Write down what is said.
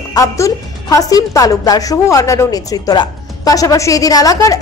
আব্দুল হাসিম তালুকদার সহ অন্যান্য নেতৃত্বরা। পাশাপাশি এদিন এলাকার